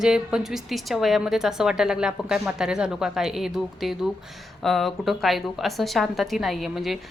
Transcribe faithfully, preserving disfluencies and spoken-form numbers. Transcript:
म्हणजे पंचवीस तीसच्या वयामध्येच असं वाटायला लागलं आपण काय म्हातारे झालो का काय, हे दुख ते दुख, कुठं काय दुख, असं शांतता नाही आहे. म्हणजे.